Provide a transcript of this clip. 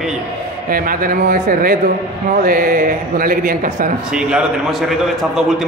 Además tenemos ese reto, ¿no?, de una alegría en casa, ¿no? Sí, claro, tenemos ese reto de estas dos últimas.